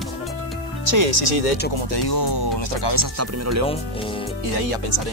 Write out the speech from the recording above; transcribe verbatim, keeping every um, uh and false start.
Sí, sí, sí, de hecho, como te digo, nuestra cabeza está primero León eh, y de ahí a pensar en